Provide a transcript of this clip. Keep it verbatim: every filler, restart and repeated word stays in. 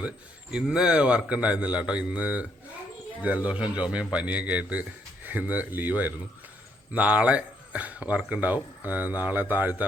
ഇന്ന് വർക്ക് ഉണ്ടായിരുന്നില്ല കേട്ടോ. ഇന്ന് ജലദോഷവും ചുമയും പനിയൊക്കെ ആയിട്ട് ഇന്ന് ലീവായിരുന്നു. നാളെ വർക്ക് ഉണ്ടാവും. നാളെ താഴത്തെ.